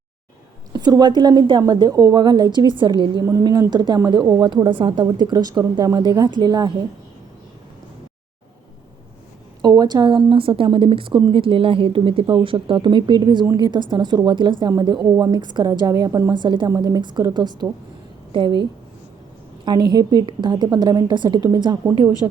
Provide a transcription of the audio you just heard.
सुरुवातीला मी त्यामध्ये ओवा घालायची विसरलेली, म्हणून मी नंतर त्यामध्ये ओवा थोडासा हातावरती क्रश करून त्यामध्ये घातलेला आहे. ओवा छान असा त्यामध्ये मिक्स करून घेतलेला आहे, तुम्ही ते पाहू शकता. तुम्ही पीठ भिजवून घेत असताना सुरुवातीलाच त्यामध्ये ओवा मिक्स करा, ज्यावेळी आपण मसाले त्यामध्ये मिक्स करत असतो त्यावेळी. आणि हे पीठ 10 ते 15 मिनिटांसाठी तुम्ही झाकून ठेवू शकता.